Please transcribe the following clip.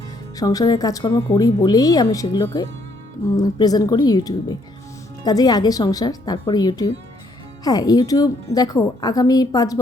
সংসারের কাজকর্ম করি বলেই আমি সেগুলোকে প্রেজেন্ট করি ইউটিউবে। কাজেই আগে সংসার, তারপরে ইউটিউব। হ্যাঁ, ইউটিউব দেখো আগামী 5